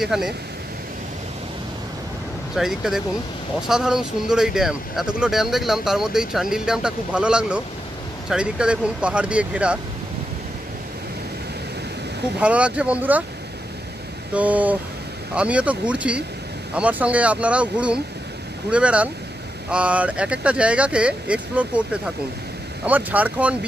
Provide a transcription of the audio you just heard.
এখানে চারিদিকটা দেখুন, অসাধারণ সুন্দর এই ড্যাম। এতগুলো ড্যাম দেখলাম, তার মধ্যে এই চান্ডিল ড্যামটা খুব ভালো লাগলো। চারিদিকটা দেখুন পাহাড় দিয়ে ঘেরা, খুব ভালো লাগছে বন্ধুরা। তো আমিও তো ঘুরছি, আমার সঙ্গে আপনারাও ঘুরুন, ঘুরে বেড়ান আর এক একটা জায়গাকে এক্সপ্লোর করতে থাকুন। আমার ঝাড়খণ্ড।